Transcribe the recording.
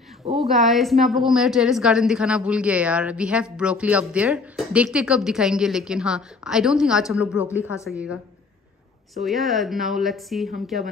ओ guys, मैं आप लोगों को मेरा टेरेस गार्डन दिखाना भूल गया यार। We have broccoli up there, देखते कब दिखाएंगे, लेकिन हाँ, I don't think आज हम लोग ब्रोकली खा सकेगा। So yeah, now let's see हम क्या।